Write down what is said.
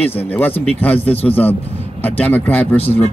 Reason. It wasn't because this was a Democrat versus